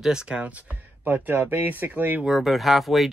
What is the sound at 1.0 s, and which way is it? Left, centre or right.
Speech, right.